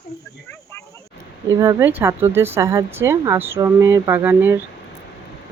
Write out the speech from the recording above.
এভাবে ছাত্রদের সাহায্যে আশ্রমের বাগানের।